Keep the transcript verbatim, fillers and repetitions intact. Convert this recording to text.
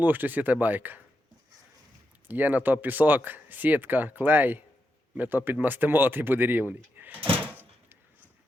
Плуг чи сітебайка. Є на то пісок, сітка, клей. Ми то підмастимо, та й буде рівний.